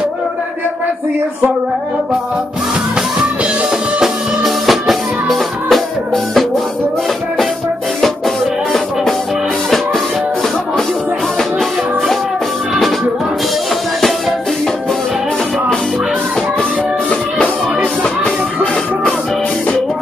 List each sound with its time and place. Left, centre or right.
4.0 s music: centre
18.2 s music: left